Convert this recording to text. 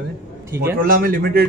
ठीक है। मोटोरोला में लिमिटेड।